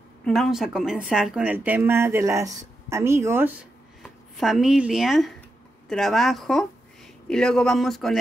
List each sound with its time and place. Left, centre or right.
0.2 s speech: centre